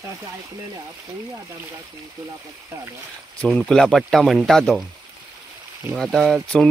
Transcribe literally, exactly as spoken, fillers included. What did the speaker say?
अशें ऐकलेले हा, पळोवया आतां आमकां चुणकुला पडटा. चोणकुला पडटा म्हणटा तो. आता चोण.